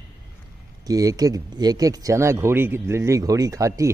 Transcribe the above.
कि एक एक चना घोड़ी लिल्ली घोड़ी खाती।